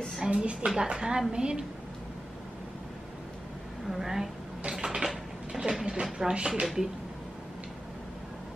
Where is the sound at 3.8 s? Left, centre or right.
Centre.